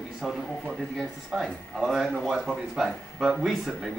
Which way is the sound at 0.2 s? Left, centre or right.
Centre.